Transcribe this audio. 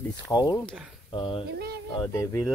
This hole, they will.